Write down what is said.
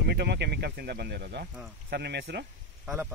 ಸುಮಿಟೋಮೋ chemicals ಇಂದ ಬಂದಿರೋದು. Sir, ನಿಮ್ಮ ಹೆಸರು? ಹಾಲಪ್ಪ.